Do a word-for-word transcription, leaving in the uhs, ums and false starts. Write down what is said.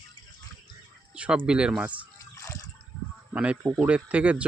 সব বিলের মাছ, মানে পুকুরের থেকে।